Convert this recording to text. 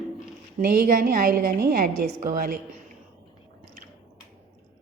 నెయ్యి కానీ ఆయిల్ కానీ యాడ్ చేసుకోవాలి.